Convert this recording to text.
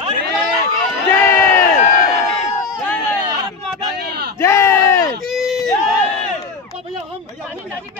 जय। जय।